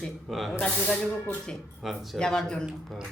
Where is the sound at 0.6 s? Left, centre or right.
Centre.